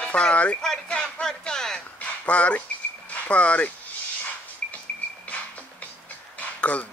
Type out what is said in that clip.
Party. Party time, party time. Party, party. Because